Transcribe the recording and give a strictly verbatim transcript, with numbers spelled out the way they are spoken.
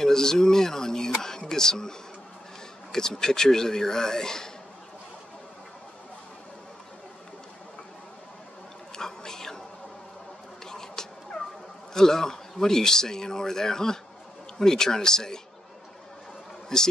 Gonna zoom in on you and get some get some pictures of your eye. Oh man, dang it. Hello, what are you saying over there, huh? What are you trying to say? I see.